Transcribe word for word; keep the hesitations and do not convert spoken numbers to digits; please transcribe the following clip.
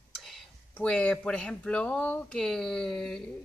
Pues, por ejemplo, que,